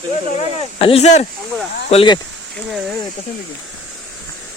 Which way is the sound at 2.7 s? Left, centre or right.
Centre.